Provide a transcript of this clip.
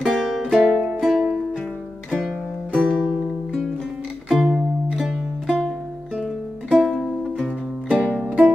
(no speech)